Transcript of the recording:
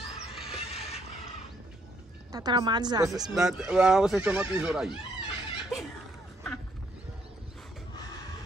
Tá traumatizado esse menino. Vocês estão na tesoura aí.